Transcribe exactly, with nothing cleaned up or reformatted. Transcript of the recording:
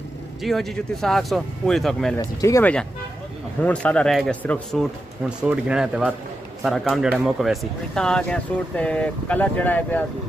जी हो जी जुत्ती सा आखसो वही तक मिल वैसी। ठीक है भाईजान। हुन साडा रह गया सिर्फ सूट, हुन सूट गिनना ते बाद सारा काम जड़ा मुक वैसी। इत्थां आ गया सूट ते कलर जड़ा है पिया।